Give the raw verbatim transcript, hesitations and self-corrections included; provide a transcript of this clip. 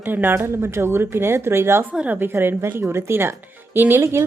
நாடாளுமன்ற உறுப்பினர் துரை ராசா ரவிகரன் வலியுறுத்தினார். இந்நிலையில்.